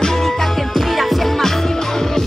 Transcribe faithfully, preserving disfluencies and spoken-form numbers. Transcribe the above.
Lírica que inspira, si es masiva.